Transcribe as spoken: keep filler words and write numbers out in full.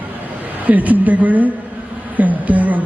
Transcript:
এই চিন্তা করে তেরো।